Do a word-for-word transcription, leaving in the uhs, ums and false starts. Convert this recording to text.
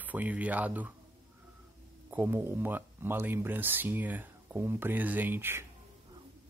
Foi enviado como uma, uma lembrancinha, como um presente.